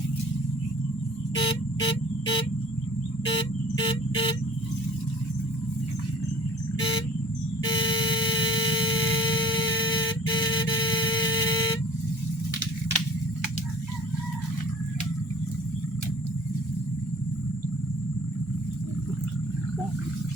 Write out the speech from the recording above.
(no speech)